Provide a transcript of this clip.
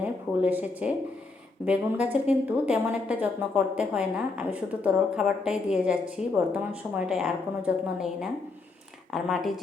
ফুল এসেছে। বেগুন গাছের কিন্তু তেমন একটা যত্ন করতে হয় না, আমি শুধু তরল খাবারটাই দিয়ে যাচ্ছি। বর্তমান সময়টায় আর কোনো যত্ন নেই না। আর মাটি।